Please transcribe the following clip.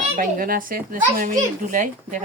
বাইঙ্গন আছে, যে সময় আমি ডুলাই।